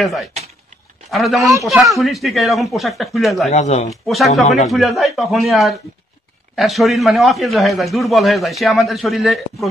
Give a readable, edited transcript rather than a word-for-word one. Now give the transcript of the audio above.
যায়। আমরা যেমন পোশাক খুলি, ঠিক এরকম পোশাকটা খুলে যায়। পোশাক যখনই খুলে যায় তখনই আর শরীর মানে অকেজো হয়ে যায়, দুর্বল হয়ে যায়। সে আমাদের শরীরে।